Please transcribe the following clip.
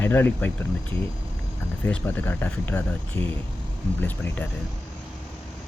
Hydraulic pipe இருந்துச்சு. அந்த face பார்த்து கரெக்டாக ஃபிட்டர் அதை வச்சு இன்ப்ளேஸ் பண்ணிட்டாரு.